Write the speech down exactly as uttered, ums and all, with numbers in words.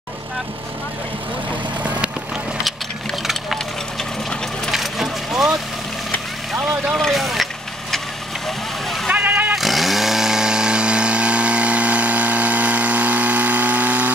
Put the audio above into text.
Poď! Dávaj, dávaj, Jaro!